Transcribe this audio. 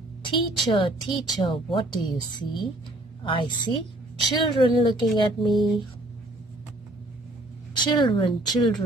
Teacher, teacher, what do you see? I see children looking at me. Children, children.